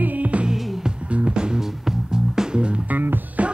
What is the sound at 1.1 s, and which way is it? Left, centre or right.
Music, right.